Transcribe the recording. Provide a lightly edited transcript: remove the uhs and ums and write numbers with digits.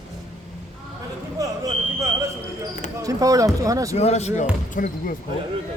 팀파울 양쪽 하나씩 하나씩이야. 전에 누구였어?